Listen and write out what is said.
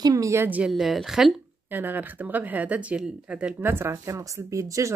كمية ديال الخل. أنا غنخدم غير بهذا ديال هذا البنات، راه كنغسل به الدجاج.